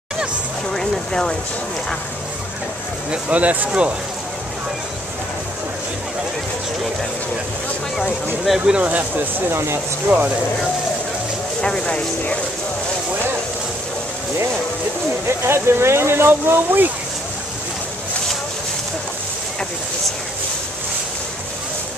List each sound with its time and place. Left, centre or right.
0.7 s a sound: centre
3.1 s speech: right
8.5 s speech: right
8.8 s speech: right
9.5 s speech: right
10.0 s speech: right
11.8 s speech: left
15.2 s speech: right